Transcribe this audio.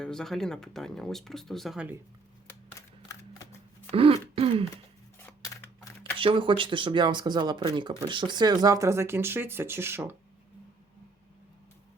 Взагалі на питання. Ось просто взагалі. Що ви хочете, щоб я вам сказала про Нікополь? Що все завтра закінчиться, чи що?